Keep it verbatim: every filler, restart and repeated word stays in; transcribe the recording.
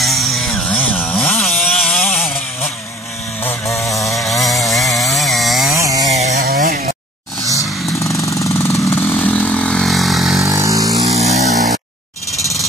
(no speech)